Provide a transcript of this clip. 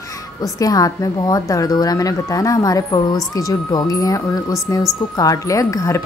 उसके हाथ में बहुत दर्द हो रहा है। मैंने बताया ना हमारे पड़ोस की जो डॉगी है उसने उसको काट लिया घर।